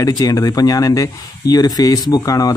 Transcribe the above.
ചെയ്യേണ്ടത്. ഇപ്പം ഞാൻ എന്റെ ഈ ഒരു ഫേസ്ബുക്കാണോ